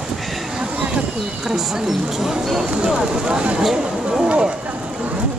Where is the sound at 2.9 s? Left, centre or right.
Centre.